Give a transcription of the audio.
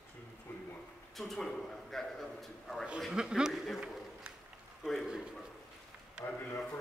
221. 221. I forgot the other two. All right, go ahead and read that for me. Go ahead and read it for me. I do not.